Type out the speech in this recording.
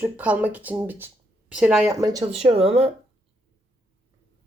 Kalmak için bir şeyler yapmaya çalışıyorum ama.